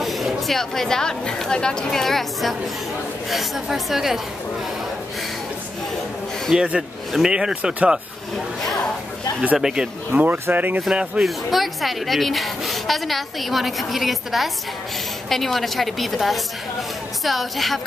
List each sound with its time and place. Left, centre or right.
0.0 s a woman's voice: centre
6.5 s speech: centre
9.6 s speech: centre
10.1 s speech: right
11.2 s a woman's voice: centre